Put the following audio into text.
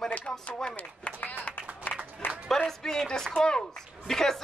When it comes to women. But it's being disclosed because